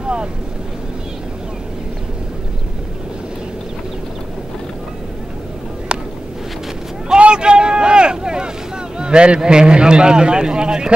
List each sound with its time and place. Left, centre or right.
0.0 s boat: right
7.2 s vehicle: right